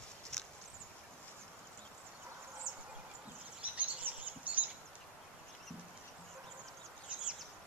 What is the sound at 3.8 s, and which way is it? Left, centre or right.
Chirp, right.